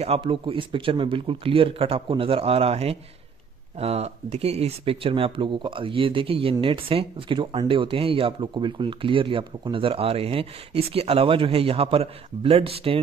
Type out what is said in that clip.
आप लोग को इस पिक्चर में बिल्कुल क्लियर कट आपको नजर आ रहा है। देखिए इस पिक्चर में आप लोगों को ये देखिए ये नेट्स हैं, उसके जो अंडे होते हैं ये आप लोग को बिल्कुल क्लियरली आप लोग को नजर आ रहे हैं। इसके अलावा जो है यहाँ पर ब्लड स्टेन।